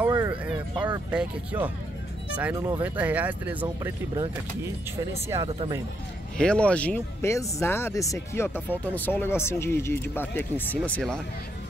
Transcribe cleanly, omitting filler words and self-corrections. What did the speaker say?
Power Pack aqui, ó. Saindo R$ 90, televisão preta e branca aqui, diferenciada também. Reloginho pesado esse aqui, ó. Tá faltando só um negocinho de bater aqui em cima, sei lá.